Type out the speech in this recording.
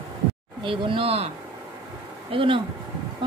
ଏଇ ଗୁନୁ, ଏ ଗୁନୁ।